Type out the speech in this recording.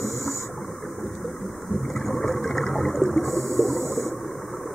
(no speech)